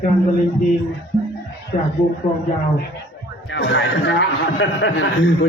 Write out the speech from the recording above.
การบรรเลงเพลงจากวงกลองยาว เจ้าหลายนะ